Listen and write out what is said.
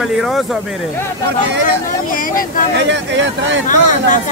Peligroso, mire. Porque ella trae todo.